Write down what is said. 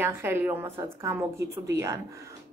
ხელი, რომელსაც გამოგიწვდიან.